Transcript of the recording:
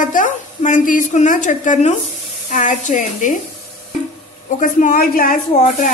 తర్వాత మనం తీసుకున్న చక్కెరను యాడ్ చేయండి. ఒక small glass water.